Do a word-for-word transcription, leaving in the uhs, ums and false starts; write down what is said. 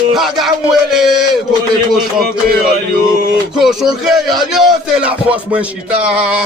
Aga mwele, kote kochon kreyòl yo. Kochon kreyòl yo, se la fòs mwen chita.